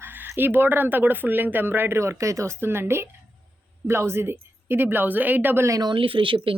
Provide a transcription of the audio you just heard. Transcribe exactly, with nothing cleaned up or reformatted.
ఈ బోర్డర్ అంతా కూడా full length embroidery work అయితే వస్తుందండి. బ్లౌజ్ ఇది. ఇది blouse. Eight double nine only, free shipping.